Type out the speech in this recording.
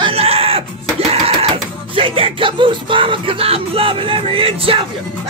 Yes! Shake that caboose, mama, because I'm loving every inch of you.